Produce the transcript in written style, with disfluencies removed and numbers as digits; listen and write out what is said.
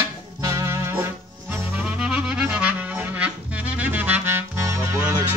Θα μπορώ να